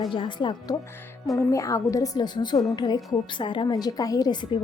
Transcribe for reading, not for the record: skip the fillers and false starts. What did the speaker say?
जास्त लागतो, म्हणून मी अगोदरच लसूण सोलून ठेवले खूप सारा, म्हणजे काही रेसिपी.